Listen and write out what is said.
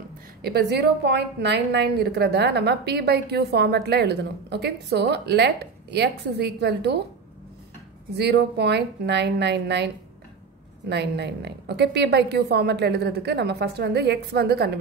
இப்போ 0.99 இருக்கிறத நம்ம p by q ஃபார்மேட்டில் எழுதணும். Okay, so let x is equal to 0.999999. Okay, p by q ஃபார்மேட்டில் எழுதுறதுக்கு நம்ம ஃபர்ஸ்ட் வந்து x வந்து கண்டுபிடிக்கணும்.